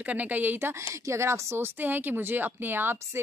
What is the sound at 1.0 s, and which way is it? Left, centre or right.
Speech, right.